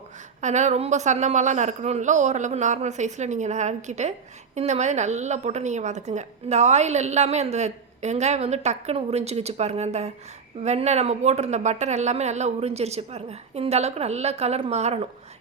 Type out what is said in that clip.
அதனால் ரொம்ப சன்னமாலாம் நறுக்கணும்னு இல்லை, ஓரளவு நார்மல் சைஸில் நீங்கள் நறுக்கிட்டு இந்த மாதிரி நல்லா போட்டு நீங்கள் வதக்குங்க. இந்த ஆயில் எல்லாமே அந்த வெங்காயம் வந்து டக்குன்னு உறிஞ்சிக்கிச்சு பாருங்கள். அந்த வெண்ணெய் நம்ம போட்டிருந்த பட்டர் எல்லாமே நல்லா உறிஞ்சிருச்சு பாருங்கள். இந்த அளவுக்கு நல்லா கலர் மாறணும்.